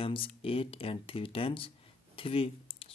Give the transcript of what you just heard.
Times 8 and 3 times 3.